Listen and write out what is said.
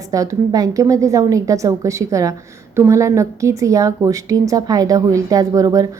तुम्ही बँकेमध्ये जाऊन एकदा चौकशी करा, तुम्हाला नक्कीच या गोष्टींचा फायदा होईल. त्याचबरोबर.